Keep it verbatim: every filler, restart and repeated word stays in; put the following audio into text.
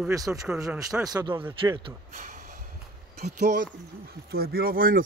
Visočko Ržane, šta je sad ovde? Čije je to? Pa to, to je bilo vojno.